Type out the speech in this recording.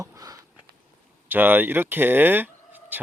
자, 이렇게.